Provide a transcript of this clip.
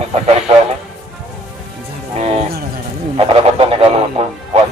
सकाळी कळाली. मी हैदराबादला निघालो होतो.